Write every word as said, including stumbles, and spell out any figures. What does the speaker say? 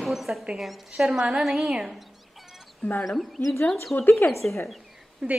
पूछ सकते हैं, शर्माना नहीं है। मैडम, ये जांच होती कैसे है?